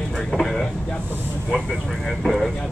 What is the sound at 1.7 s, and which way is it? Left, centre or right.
Vehicle, centre.